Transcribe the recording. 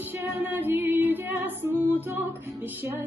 Ще навіює смуток і щастя.